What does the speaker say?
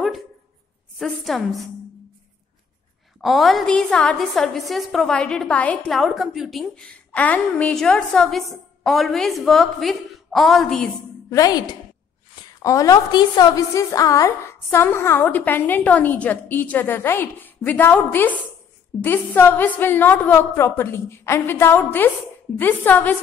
Systems. All these are the services provided by cloud computing, and major service always work with all these, right? All of these services are somehow dependent on each other, right? Without this, this service will not work properly, and without this, this service